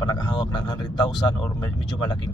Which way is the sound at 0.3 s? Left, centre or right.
Centre.